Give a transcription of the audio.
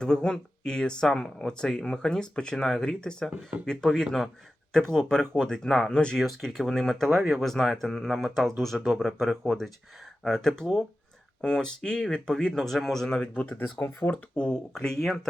Двигун і сам оцей механізм починає грітися. Відповідно, тепло переходить на ножі, оскільки вони металеві, ви знаєте, на метал дуже добре переходить тепло. Ось, і відповідно вже може навіть бути дискомфорт у клієнта.